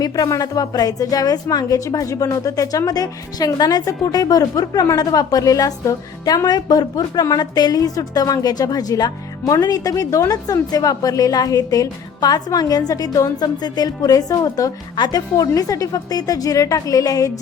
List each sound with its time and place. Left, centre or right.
0.0 s a woman's voice: left
13.4 s a woman's voice: left